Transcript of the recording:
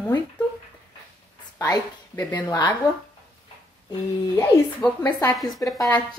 Muito. Spike bebendo água. E é isso, vou começar aqui os preparativos.